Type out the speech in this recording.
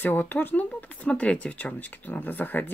Всего тоже. Ну, надо смотреть, девчоночки, тут надо заходить.